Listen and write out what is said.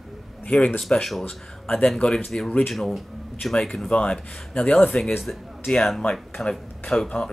Hearing the Specials, I then got into the original Jamaican vibe. Now, the other thing is that Deanne, my kind of co-partner